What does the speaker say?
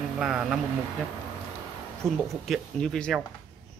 Là 511 nhé. Full bộ phụ kiện như video.